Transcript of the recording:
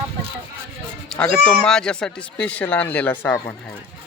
अगं, तो माझ्यासाठी स्पेशल आणलेला साबण आहे.